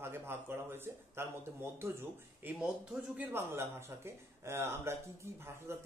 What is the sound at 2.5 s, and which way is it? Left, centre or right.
Speech, centre.